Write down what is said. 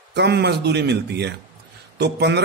कम मजदूरी मिलती है। तो 15